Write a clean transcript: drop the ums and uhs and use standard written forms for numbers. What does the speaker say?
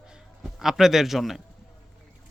আপনাদের জন্য।